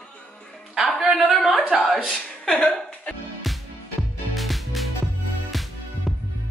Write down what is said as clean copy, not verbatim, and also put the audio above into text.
After another montage.